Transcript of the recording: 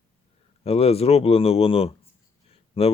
Але зроблено воно на